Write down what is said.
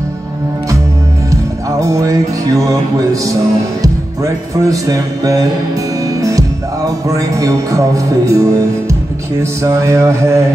And I'll wake you up with some breakfast in bed. And I'll bring you coffee with a kiss on your head.